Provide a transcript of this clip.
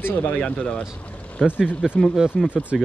Variante oder was? Das ist der 45er.